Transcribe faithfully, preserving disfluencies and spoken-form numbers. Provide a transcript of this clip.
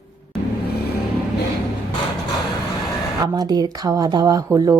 আমাদের খাওয়া দাওয়া হলো।